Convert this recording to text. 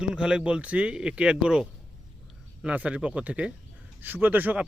আব্দুল খালেক বলছি, একে এগ্রো নার্সারির পক্ষ থেকে। সুপ্রিয় দর্শক,